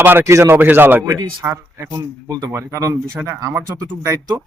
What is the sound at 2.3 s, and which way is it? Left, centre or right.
Speech, right.